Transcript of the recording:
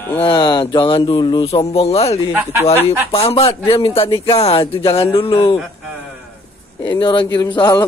Nah, jangan dulu sombong kali. Kecuali Pak Ahmad dia minta nikah, itu jangan dulu. Ini orang kirim salam.